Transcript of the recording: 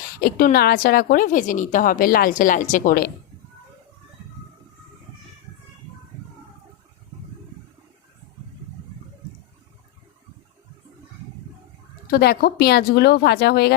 একটু নাড়াচাড়া করে ভেজে নিতে হবে লালচে লালচে করে। তো দেখো পেঁয়াজগুলোও ভাজা হয়ে গেছে।